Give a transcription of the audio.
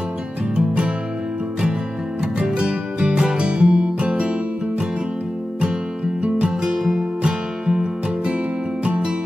(no speech)